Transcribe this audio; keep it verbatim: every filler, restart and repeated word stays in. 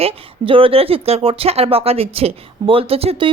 জোরে জোরে চিৎকার করছে আর বকা দিচ্ছে, বলতেছে তুই।